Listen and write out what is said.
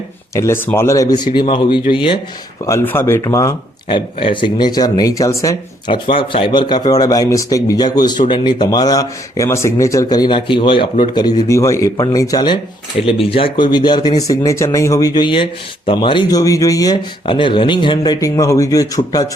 એટલે સ્મોલર એબીસીડીમાં હોવી જોઈએ. અલ્ફાબેટમાં સિગ્નેચર નહીં ચાલશે. અથવા સાયબર કાફેવાળા બાય મિસ્ટેક બીજા કોઈ સ્ટુડન્ટની તમારા એમાં સિગ્નેચર કરી નાખી હોય, અપલોડ કરી દીધી હોય, એ પણ નહીં ચાલે. એટલે બીજા કોઈ વિદ્યાર્થીની સિગ્નેચર નહીં હોવી જોઈએ, તમારી જ હોવી જોઈએ અને રનિંગ હેન્ડરાઇટિંગમાં હોવી જોઈએ, છૂટા.